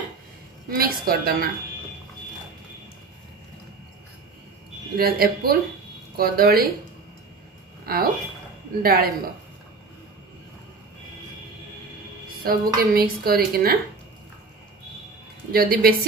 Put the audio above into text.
Mix କରିଦେମା। Apple, କଦଳୀ ଆଉ ଡାଳିମ୍ବ ସବୁକେ ମିକ୍ସ କରିକିନା ଯଦି ବେଶୀ।